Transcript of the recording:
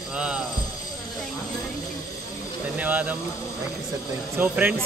ధన్యవాదం. So friends.